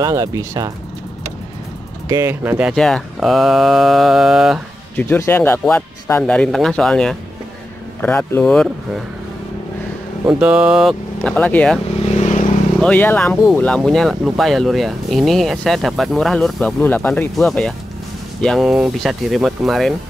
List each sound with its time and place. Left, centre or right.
0.0 s speech: centre
2.0 s speech: centre
10.2 s speech: centre
12.0 s vehicle: left
12.8 s speech: centre